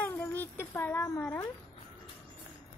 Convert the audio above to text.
எங்கள் வீட்டு பலா மரம்.